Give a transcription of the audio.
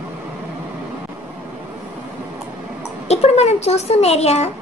ఇప్పుడు మనం చూస్తున్న ఏరియా.